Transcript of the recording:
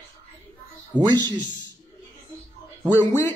Which is when we